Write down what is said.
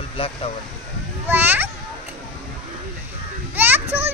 Black towel. Black? Black.